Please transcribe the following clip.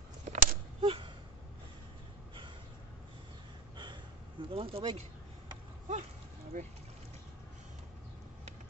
Ito lang tubig. Grabe.